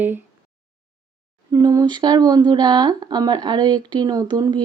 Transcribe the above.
নমস্কার বন্ধুরা, আমার আরও একটি নতুন।